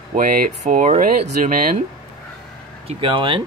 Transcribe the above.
Wait for it. Zoom in. Keep going.